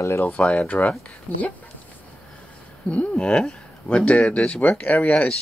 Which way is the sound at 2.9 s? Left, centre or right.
Left.